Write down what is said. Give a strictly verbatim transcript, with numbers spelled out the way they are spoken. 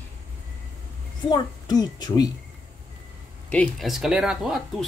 four two three. Okay, escalera na to ha, two.